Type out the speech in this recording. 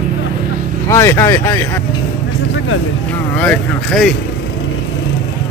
هاي هاي هاي هاي. څنګه دی؟ هاي خی.